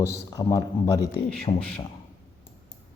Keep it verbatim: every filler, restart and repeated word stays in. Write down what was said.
আমার বাড়িতে সমস্যা।